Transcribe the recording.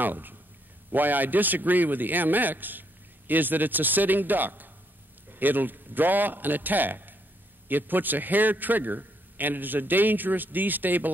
Why I disagree with the MX is that it's a sitting duck. It'll draw an attack. It puts a hair trigger, and it is a dangerous destabilizing.